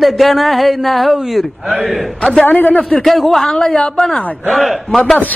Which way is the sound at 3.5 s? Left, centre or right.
Centre.